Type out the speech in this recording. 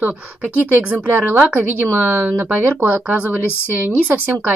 Что какие-то экземпляры лака, видимо, на поверку оказывались не совсем качественными.